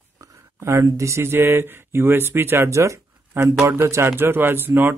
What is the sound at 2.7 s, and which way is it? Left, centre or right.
Speech, right.